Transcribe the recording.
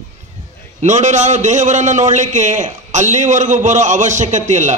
ನೋಡು, ನಾನು ದೇವರನ್ನು ನೋಡಲಿಕ್ಕೆ ಅಲ್ಲಿವರೆಗೂ ಬರೋ ಅವಶ್ಯಕತೆ ಇಲ್ಲ.